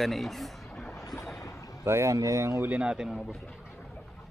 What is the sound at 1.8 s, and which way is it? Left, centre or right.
Speech, right.